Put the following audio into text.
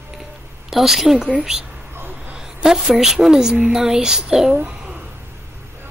That was kind of gross. That first one is nice, though.